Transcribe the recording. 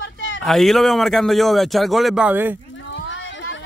Ahí lo veo marcando yo, ve a echar goles va, ve.